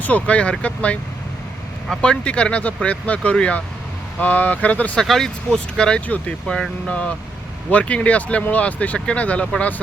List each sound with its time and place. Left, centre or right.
0.0 s speech: centre
2.0 s speech: centre
4.9 s speech: centre; by 9.8 s left